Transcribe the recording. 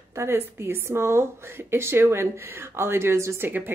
That is the small issue, and all I do is just take a picture.